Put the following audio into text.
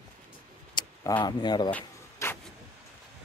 Ah, mierda.